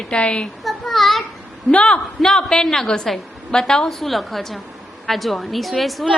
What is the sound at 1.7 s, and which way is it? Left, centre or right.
Speech, centre.